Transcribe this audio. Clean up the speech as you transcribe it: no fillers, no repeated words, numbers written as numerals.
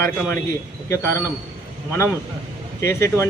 కార్యక్రమానికి ముఖ్య కారణం మనం చేసేటువంటి.